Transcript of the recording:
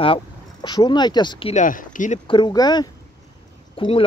Ә шуны әйтәсе килә, килеп керүгә күңел.